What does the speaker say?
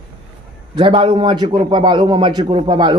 जय बाळूमामाची कृपा, बाळूमामाची कृपा, बाळू.